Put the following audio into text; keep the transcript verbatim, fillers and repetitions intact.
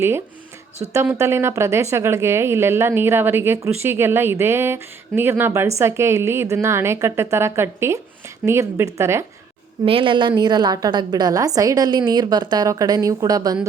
ಸುತ್ತಮುತ್ತಲಿನ ಪ್ರದೇಶಗಳಿಗೆ ಇಲ್ಲೆಲ್ಲ ನೀರಾವರಿಗೆ, ಕೃಷಿಗೆಲ್ಲ ಇದೇ ನೀರನ್ನ ಬಳಸೋಕ್ಕೆ ಇಲ್ಲಿ ಇದನ್ನು ಅಣೆಕಟ್ಟೆ ಥರ ಕಟ್ಟಿ ನೀರು ಬಿಡ್ತಾರೆ. ಮೇಲೆಲ್ಲ ನೀರಲ್ಲಿ ಆಟ ಆಡೋಕೆ ಬಿಡಲ್ಲ. ಸೈಡಲ್ಲಿ ನೀರು ಬರ್ತಾ ಇರೋ ಕಡೆ ನೀವು ಕೂಡ ಬಂದು.